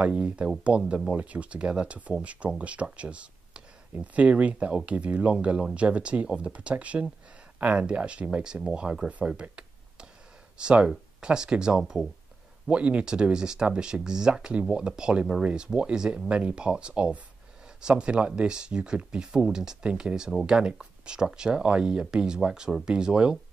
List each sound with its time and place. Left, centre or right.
0.0 s speech: centre